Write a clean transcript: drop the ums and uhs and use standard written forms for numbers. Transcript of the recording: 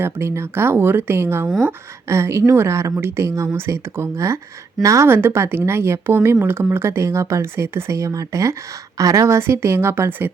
அப்படின்னாக்கா ஒரு தேங்காவும் இன்னும் ஒரு அரை முடி தேங்காவும் சேர்த்துக்கோங்க. நான் வந்து பார்த்திங்கன்னா எப்போவுமே முழுக்க முழுக்க தேங்காய் பால் சேர்த்து செய்ய மாட்டேன். அரைவாசி தேங்காய் பால் சேர்த்து.